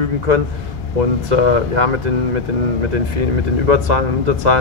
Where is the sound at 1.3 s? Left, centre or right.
Right.